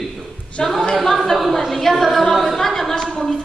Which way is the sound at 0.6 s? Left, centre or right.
Centre.